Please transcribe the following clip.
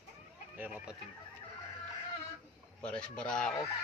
Ayan kapatid. Pares barako.